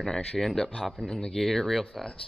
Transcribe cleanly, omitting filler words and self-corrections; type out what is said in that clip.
And I actually end up hopping in the gator real fast.